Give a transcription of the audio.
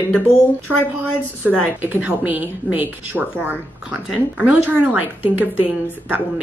Bendable tripods so that it can help me make short form content. I'm really trying to like think of things that will